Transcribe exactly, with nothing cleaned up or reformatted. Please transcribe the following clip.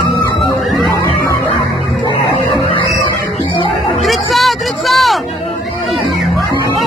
Diretso! Diretso!